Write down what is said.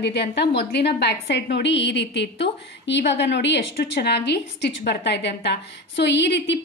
ಇದೆ ಅಂತ. ಮೊದಲಿನ ಬ್ಯಾಕ್ ಸೈಡ್ ನೋಡಿ ಈ ರೀತಿ ಇತ್ತು, ಇವಾಗ ನೋಡಿ ಎಷ್ಟು ಚೆನ್ನಾಗಿ ಸ್ಟಿಚ್ ಬರ್ತಾ ಇದೆ ಅಂತ. ಸೊ ಈ ರೀತಿ.